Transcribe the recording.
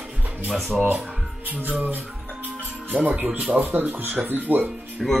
うまそう。生今日ちょっとアフターで串カツ行こうよ。行こう。